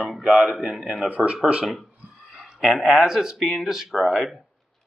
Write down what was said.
From God in the first person. And as it's being described,